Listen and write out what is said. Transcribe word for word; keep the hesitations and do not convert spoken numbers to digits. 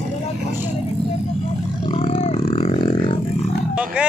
Okay.